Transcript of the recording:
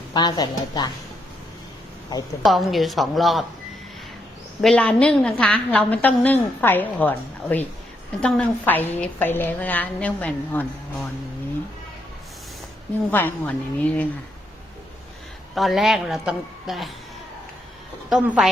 ป้าเสร็จแล้วจ้ะ ไปตองอยู่สองรอบ เวลานึ่งนะคะ เราไม่ต้องนึ่งไฟอ่อนเอ้ยไม่ต้องนึ่งไฟแรงนะคะนึ่งแบบอ่อนอ่อนอย่างนี้ นึ่งไฟอ่อนอย่างนี้เลยค่ะ ตอนแรกเราต้อง ต้มไฟ